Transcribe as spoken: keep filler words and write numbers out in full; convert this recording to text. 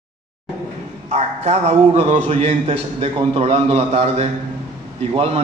A cada uno de los oyentes de Controlando la Tarde, igual.